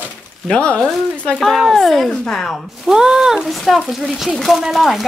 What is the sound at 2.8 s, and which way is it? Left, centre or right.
Speech, centre.